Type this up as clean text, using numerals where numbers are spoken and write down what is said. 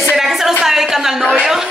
¿Será que se lo está dedicando al novio?